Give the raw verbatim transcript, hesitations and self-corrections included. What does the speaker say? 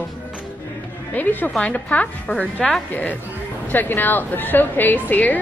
Maybe she'll find a patch for her jacket. Checking out the showcase here.